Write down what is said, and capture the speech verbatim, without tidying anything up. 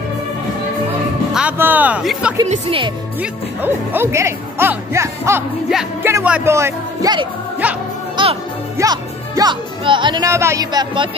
Abba! You fucking listen here. You oh oh get it. Oh yeah, oh yeah. Get it, white boy. Get it. Yeah. Oh yeah, yeah. Well, I don't know about you, Beth, but I think.